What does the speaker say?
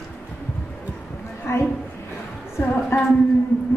Hi. So,